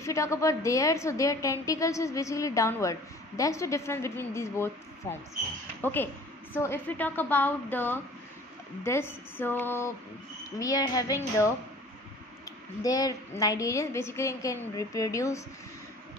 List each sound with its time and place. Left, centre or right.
0.0 s a woman's voice: centre
12.8 s a woman's voice: centre